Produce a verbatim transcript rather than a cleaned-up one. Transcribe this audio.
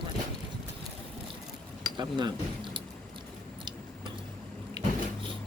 กับน้ำ